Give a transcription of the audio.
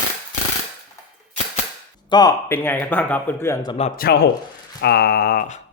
ก็เป็นไงกันบ้างครับเพื่อนๆสำหรับเจ้า